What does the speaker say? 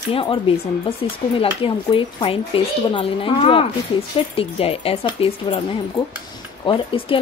और बेसन, बस इसको मिला के हमको एक फाइन पेस्ट बना लेना है जो आपके फेस पे टिक जाए, ऐसा पेस्ट बनाना है हमको। और इसके।